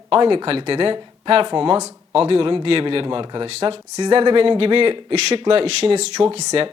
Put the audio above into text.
Aynı kalitede performans alıyorum diyebilirim arkadaşlar. Sizler de benim gibi ışıkla işiniz çok ise